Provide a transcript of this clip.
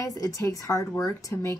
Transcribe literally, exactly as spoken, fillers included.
It takes hard work to make